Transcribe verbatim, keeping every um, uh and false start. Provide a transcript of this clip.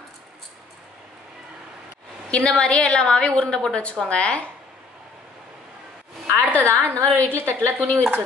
இந்த மாதிரியே எல்லா மாவையும் உருண்டை போட்டு வச்சுக்கோங்க. அடுத்ததான் இந்த மாதிரி ஒரு இட்லி தட்டில் துணி விரிச்சு.